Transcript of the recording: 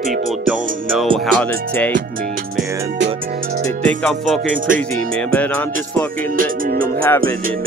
People don't know how to take me, man, but they think I'm fucking crazy, man, but I'm just fucking letting them have it,